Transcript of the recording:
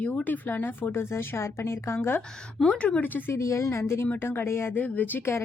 பியூட்டிஃபுல்லான ஃபோட்டோஸை ஷேர் பண்ணியிருக்காங்க. மூன்று முடிச்சு சீரியல் நந்தினி மட்டும் கிடையாது, விஜய்.